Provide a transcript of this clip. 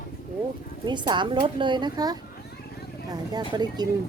โอ้มีสามรสเลยนะคะ ค่ะย่าก็ได้กิน